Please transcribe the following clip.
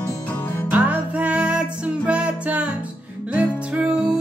I've had some bad times, lived through.